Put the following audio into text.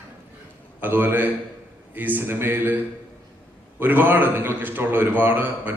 അതുപോലെ ഈ സിനിമയിൽ ഒരുപാട് നിങ്ങൾക്കിഷ്ടമുള്ള ഒരുപാട്.